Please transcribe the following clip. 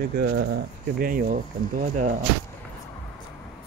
这边有很多的。